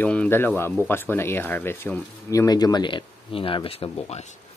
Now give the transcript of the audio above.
Yung dalawa, bukas ko na i-harvest. Yung medyo maliit, i-harvest ko bukas.